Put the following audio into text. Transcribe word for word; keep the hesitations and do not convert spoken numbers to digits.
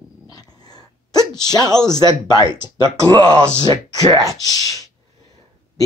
The jaws that bite, the claws that catch.